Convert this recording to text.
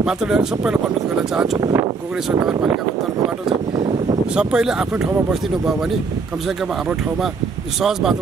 मात्र सबैलाई अनुरोध गर्न चाहन्छु गोकर्णेश्वर नगरपालिकाको तर्फबाट चाहिँ सबैले आफ्नो ठाउँमा बसिदिनु भयो भने कमसेकम हाम्रो ठाउँमा सहज वातावरण।